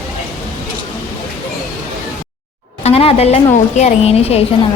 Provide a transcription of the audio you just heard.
അങ്ങനെ അതെല്ലാം നോക്കി ഇറങ്ങിയതിന് ശേഷം നമ്മൾ